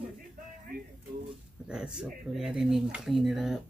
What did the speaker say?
But that's so pretty. I didn't even clean it up.